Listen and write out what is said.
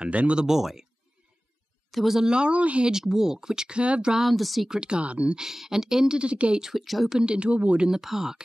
And then with a boy. There was a laurel-hedged walk which curved round the secret garden and ended at a gate which opened into a wood in the park.